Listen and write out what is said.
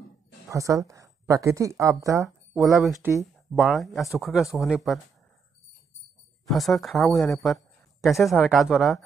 फसल प्राकृतिक आपदा, ओलावृष्टि, बाढ़ या सूखाग्रस्त होने पर, फसल खराब हो जाने पर कैसे सरकार द्वारा।